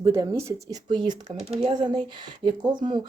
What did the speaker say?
Буде місяць із поїздками пов'язаний, в якому